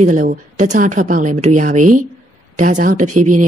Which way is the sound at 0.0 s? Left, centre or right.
Right.